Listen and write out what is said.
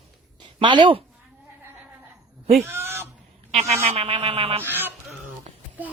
มาเร็ว เฮ้ย มามามามามามามา